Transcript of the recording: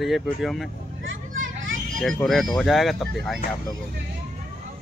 ये वीडियो में डेकोरेट हो जाएगा तब दिखाएंगे आप लोगों को।